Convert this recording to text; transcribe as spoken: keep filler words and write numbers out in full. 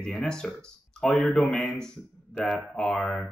D N S service. All your domains that are